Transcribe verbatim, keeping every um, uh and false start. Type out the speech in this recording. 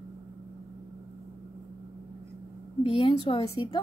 Bien suavecito.